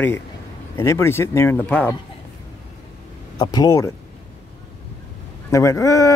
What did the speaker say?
And everybody sitting there in the pub applauded. They went,